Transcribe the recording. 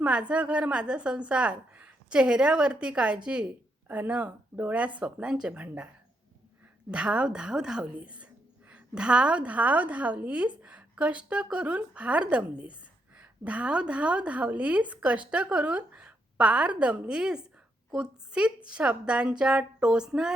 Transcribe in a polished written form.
माझं घर माझा संसार, चेहऱ्यावरती काळजी अन डोळ्यात स्वप्नांचे भंडार. धाव धाव धावलीस, धाव धाव धावलीस, कष्ट करून फार दमलीस. धाव धाव धावलीस, कष्ट करून पार दमलीस. कुत्सित शब्दांच्या टोचणाऱ्या.